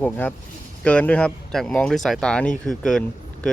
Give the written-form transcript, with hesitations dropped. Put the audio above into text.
ครับ เกินด้วยครับ จากมองด้วยสายตานี่คือเกิน